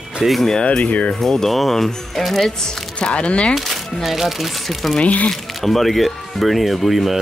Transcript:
Take me out of here. Hold on. Airheads to add in there. And then I got these two for me. I'm about to get Brittany a booty mask.